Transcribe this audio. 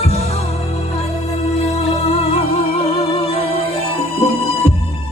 ละนอ